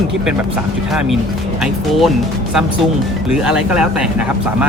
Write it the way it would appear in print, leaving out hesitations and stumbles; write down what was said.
ที่เป็นแบบ 3.5 มิล iPhone Samsung หรืออะไรก็แล้วแต่นะครับ สามารถ